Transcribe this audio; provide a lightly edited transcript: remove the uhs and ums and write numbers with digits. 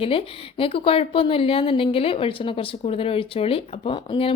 നിങ്ങൾക്ക് കുഴപ്പമൊന്നുമില്ല എന്നുണ്ടെങ്കിൽ വെളിച്ചെണ്ണ കുറച്ച് കൂടുതൽ ഒഴിച്ചോളി. അപ്പോൾ ഇങ്ങനെ.